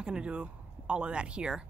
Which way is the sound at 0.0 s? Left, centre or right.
Centre.